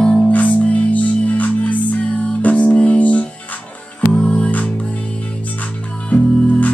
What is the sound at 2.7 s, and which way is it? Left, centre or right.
Music, left.